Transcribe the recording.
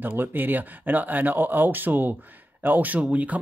The loop area, and also when you come.